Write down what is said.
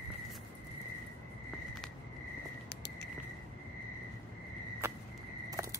(no speech)